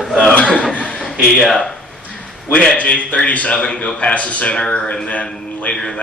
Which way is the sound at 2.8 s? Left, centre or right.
Left.